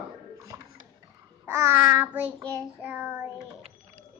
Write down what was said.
啊，不接受。